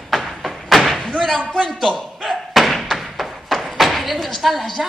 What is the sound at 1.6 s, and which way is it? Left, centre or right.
Speech, centre.